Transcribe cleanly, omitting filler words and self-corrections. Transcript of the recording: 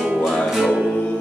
I hope.